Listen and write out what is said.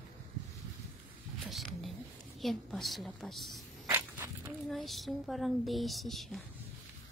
Tapos, yan, pas labas. Ay, nice yung parang daisy siya.